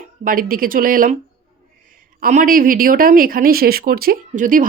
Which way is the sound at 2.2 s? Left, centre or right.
Right.